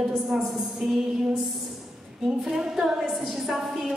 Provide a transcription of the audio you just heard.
Dos nossos filhos, enfrentando esses desafios.